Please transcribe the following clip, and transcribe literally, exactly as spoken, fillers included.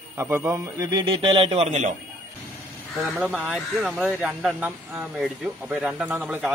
അപ്പൊ ഇപ്പം വിബി ഡീറ്റെയിൽ ആയിട്ട് പറഞ്ഞല്ലോ. അപ്പൊ നമ്മൾ മാറ്റ് നമ്മൾ രണ്ടെണ്ണം ആ, മേടിച്ചു. അപ്പൊ രണ്ടെണ്ണം നമ്മൾ.